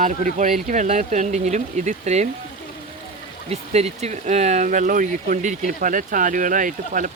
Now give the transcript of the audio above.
ചാലക്കുടി പുഴയിലേക്ക് വെള്ളം എത്തുന്നുണ്ടെങ്കിലും ഇത് ഇത്രയും വിസ്തരിച്ച് വെള്ളം ഒഴുകിക്കൊണ്ടിരിക്കുന്നു. പല ചാലുകളായിട്ട് പല.